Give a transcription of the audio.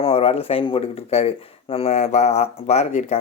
அவர் வாட்டில் சைன் போட்டுக்கிட்டு இருக்காரு. நம்ம பாரதி இருக்காங்க.